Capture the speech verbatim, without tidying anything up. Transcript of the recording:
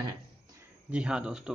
हैं। जी हाँ दोस्तों।